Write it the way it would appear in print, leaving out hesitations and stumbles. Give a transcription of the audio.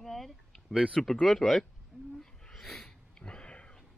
Good. They're super good, right? Mm-hmm.